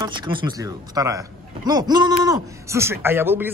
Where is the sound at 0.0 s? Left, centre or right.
Centre.